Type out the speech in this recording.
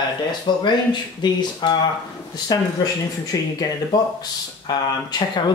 Deus Vult range. These are the standard Russian infantry you get in the box. Check our